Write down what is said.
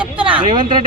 Revanth Reddy.